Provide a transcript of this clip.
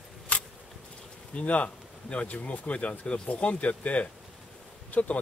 みんな、自分も含めてなんですけど、ボコンってやって、ちょっと待って。